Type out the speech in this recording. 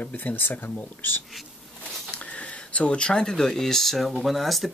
Between the second molars. So what we're trying to do is we're going to ask the